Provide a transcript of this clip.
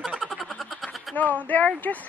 No, they are just